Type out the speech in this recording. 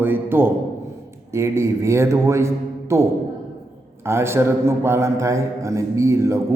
હોય તો, એડી વેધ હોય તો આ શરતનું પાલન થાય અને બી લઘુ.